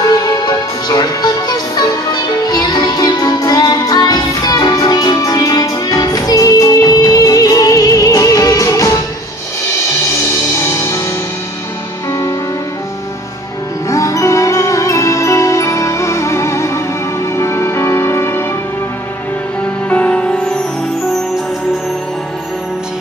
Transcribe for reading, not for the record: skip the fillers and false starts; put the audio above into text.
I'm sorry? But there's something in him that I simply didn't see.